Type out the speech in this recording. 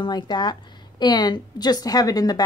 Like that, and just have it in the back.